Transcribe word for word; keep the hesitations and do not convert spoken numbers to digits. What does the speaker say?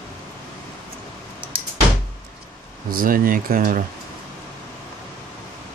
Задняя камера.